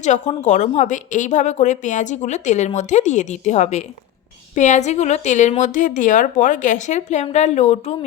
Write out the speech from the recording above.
যখন গরম হবে এইভাবে করে পেঁয়াজিগুলো তেলের মধ্যে দিয়ে দিতে হবে। পেঁয়াজিগুলো তেলের মধ্যে দেওয়ার পর গ্যাসের ফ্লেমটা লো টু